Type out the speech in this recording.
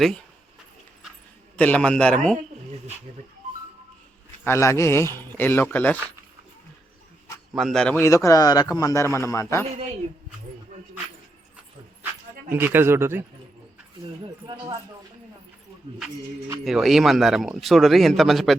తెల్ల మందారము, అలాగే yellow colour మందారము. ఇదొక రకం మందారం అన్నమాట. ఇంక ఇక్కడ చూడుర్రి, ఇగో ఈ మందారము చూడుర్రి ఎంత మంచి పెద్ద.